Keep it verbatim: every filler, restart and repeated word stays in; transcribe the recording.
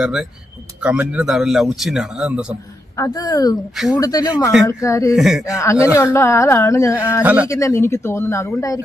കമന്റിന് താഴെ ലവ് ചിഹ്നാണ്, അതെന്താ സംഭവം? അത് കൂടുതലും ആൾക്കാര് അങ്ങനെയുള്ള ആളാണ് ഞാൻ ആഗ്രഹിക്കുന്നതെന്ന് എനിക്ക് തോന്നുന്നത്. അതുകൊണ്ടായിരിക്കും.